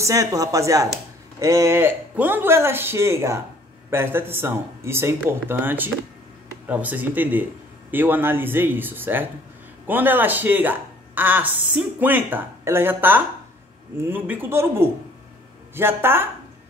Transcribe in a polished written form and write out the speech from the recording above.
Rapaziada. Quando ela chega, presta atenção, isso é importante para vocês entenderem. Eu analisei isso, certo? Quando ela chega a 50, ela já tá no bico do urubu. Já tá.